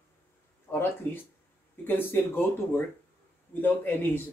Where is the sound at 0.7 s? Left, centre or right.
Left.